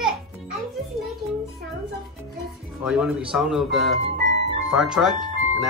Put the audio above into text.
I'm just making sounds of this. Oh, you want to make sound of the fire truck?